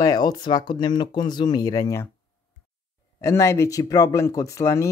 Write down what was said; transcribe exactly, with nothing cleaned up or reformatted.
Od svakodnevnog konzumiranja. Najveći problem kod slanine